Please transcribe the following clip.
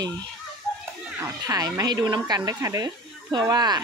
เอาถ่ายมาให้ดูนำกันเด้อค่ะเด้อ เพื่อว่า